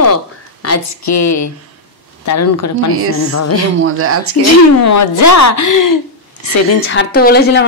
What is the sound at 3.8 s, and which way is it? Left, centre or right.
Speech, right.